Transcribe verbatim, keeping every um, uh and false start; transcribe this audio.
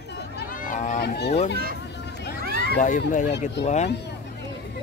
Ampun. Baim ya gituan.